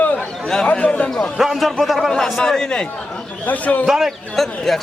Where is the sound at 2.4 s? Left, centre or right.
Centre.